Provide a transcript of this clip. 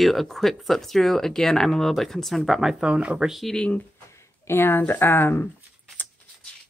Do a quick flip through. Again, I'm a little bit concerned about my phone overheating, and